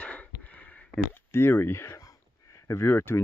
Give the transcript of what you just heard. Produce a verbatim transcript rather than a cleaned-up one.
In theory, if you were to